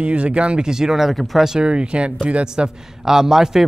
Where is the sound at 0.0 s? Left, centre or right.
Right.